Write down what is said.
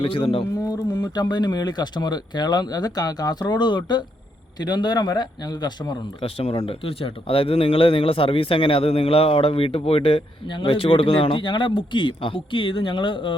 ചെയ്തിട്ടുണ്ടാവും? 300 350-ന് മേളിൽ കസ്റ്റമർ കേരളം, അത് കാസർഗോഡ് തൊട്ട് തിരുവനന്തപുരം വരെ ഞങ്ങൾക്ക് കസ്റ്റമറുണ്ട്. കസ്റ്റമറുണ്ട്. തീർച്ചയായിട്ടും. അതായത് നിങ്ങളെ സർവീസ് എങ്ങനെയാണ്? അത് നിങ്ങൾ അവിടെ വീട്ടിൽ പോയിട്ട് ഞങ്ങൾ വെച്ച് കൊടുക്കുന്നതാണോ? ഞങ്ങളെ ബുക്ക് ചെയ്യും. ബുക്ക് ചെയ്ത് ഞങ്ങൾ